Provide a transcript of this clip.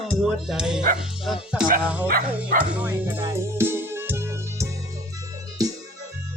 หัวใจ ฮักสาวไทย น้อยก็ได้